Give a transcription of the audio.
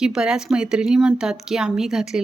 की बऱ्याच मैत्रिणी म्हणतात की आम्ही घातलेला.